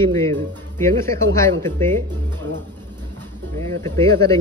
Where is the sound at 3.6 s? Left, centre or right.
Centre.